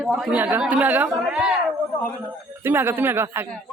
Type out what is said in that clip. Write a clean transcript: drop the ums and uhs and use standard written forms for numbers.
তুমি আগাও, তুমি আগাও, তুমি আগাও, তুমি আগাও।